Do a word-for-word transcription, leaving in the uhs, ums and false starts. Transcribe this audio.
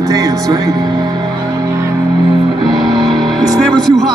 Dance, right? It's never too hot.